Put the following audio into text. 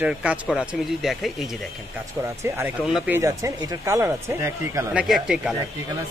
এটার কাজ করা আছে, আমি যদি দেখাই, এই যে দেখেন কাজ করা আছে। আর একটা ওড়না পেয়ে যাচ্ছেন। এটার কালার আছে নাকি একটাই কালার?